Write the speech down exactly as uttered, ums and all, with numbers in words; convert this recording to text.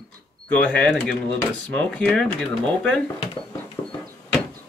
Go ahead and give them a little bit of smoke here to get them open.